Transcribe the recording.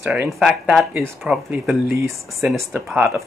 In fact, that is probably the least sinister part of